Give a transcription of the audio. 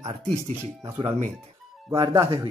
Artistici, naturalmente. Guardate qui.